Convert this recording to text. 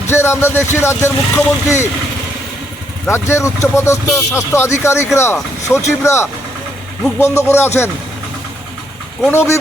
আমরা দেখছি রাজ্যের মুখ্যমন্ত্রী, রাজ্যের উচ্চপদস্থ স্বাস্থ্য আধিকারিকরা, সচিবরা মুখ বন্ধ করে আছেন। কোনো।